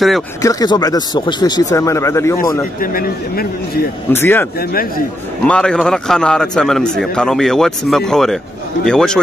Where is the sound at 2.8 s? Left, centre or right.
Left.